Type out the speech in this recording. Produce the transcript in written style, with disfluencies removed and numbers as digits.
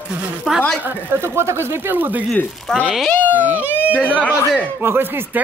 Vai. Eu tô com outra coisa bem peluda aqui. Deixa ela fazer. Uma coisa que o Esther